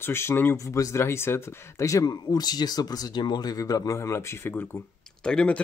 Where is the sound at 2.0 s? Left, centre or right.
Left.